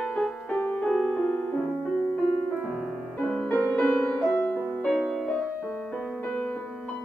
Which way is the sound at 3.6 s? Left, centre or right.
Centre.